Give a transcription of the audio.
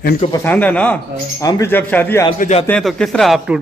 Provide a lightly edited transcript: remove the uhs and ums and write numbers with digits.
इनको पसंद है ना। हम भी जब शादी हाल पे जाते हैं तो किस तरह आप टूट।